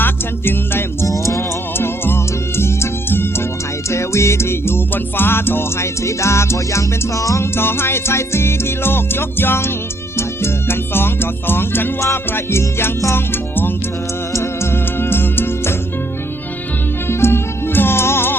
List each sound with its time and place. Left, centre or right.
0.0 s music: left
1.0 s music: left
3.8 s music: left
6.0 s music: left
7.5 s music: left
17.1 s music: left